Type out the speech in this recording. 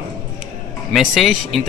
Message.